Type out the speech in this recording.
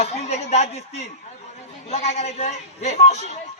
हसतील त्याचे दात दिसतील. तुला काय करायचंय? घे. मावशी.